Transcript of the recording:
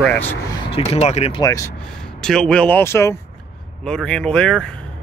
Grass, so you can lock it in place. Tilt wheel also, loader handle there.